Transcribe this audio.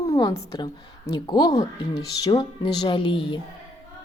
Монстром, нікого і ніщо не жаліє.